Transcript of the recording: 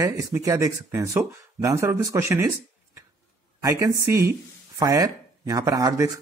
है, इसमें क्या देख सकते हैं? So the answer of this question is I can see fire, यहां पर आग देख।